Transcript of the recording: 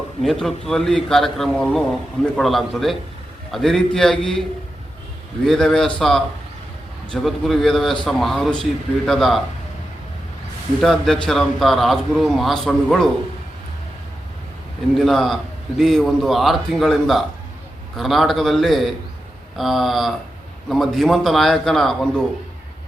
ನೇತೃತ್ವದಲ್ಲಿ ಈ ಕಾರ್ಯಕ್ರಮವನ್ನು ಹಮ್ಮಿಕೊಳ್ಳಲಾಗುತ್ತದೆ. ಅದೇ ರೀತಿಯಾಗಿ ವೇದವ್ಯಾಸ ಜಗದ್ಗುರು ವೇದವ್ಯಾಸ ಮಹರ್ಷಿ ಪೀಠದ ಪೀಠಾಧ್ಯಕ್ಷರಂಥ ರಾಜಗುರು ಮಹಾಸ್ವಾಮಿಗಳು ಇಂದಿನ ಇಡೀ ಒಂದು 6 ತಿಂಗಳಿಂದ ಕರ್ನಾಟಕದಲ್ಲೇ ನಮ್ಮ ಧೀಮಂತ ನಾಯಕನ ಒಂದು.